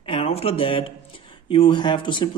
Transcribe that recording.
And after that you have to simply